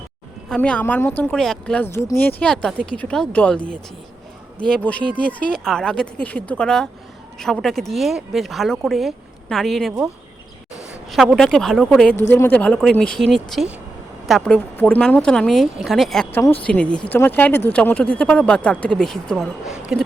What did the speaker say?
আমি আমার মতন করে এক গ্লাস দুধ নিয়েছি আর তাতে কিছুটা জল দিয়েছি, দিয়ে বসিয়ে দিয়েছি। আর আগে থেকে সিদ্ধ করা সাবুটাকে দিয়ে বেশ ভালো করে নাড়িয়ে নেব। সাবুটাকে ভালো করে দুধের মধ্যে ভালো করে মিশিয়ে নিচ্ছি। তারপরে পরিমাণ মতন আমি এখানে 1 চামচ চিনি দিয়েছি। তোমরা চাইলে 2 চামচও দিতে পারো বা তার থেকে বেশি দিতে পারো, কিন্তু।